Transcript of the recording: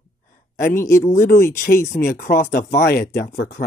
I mean, it literally chased me across the viaduct for crying.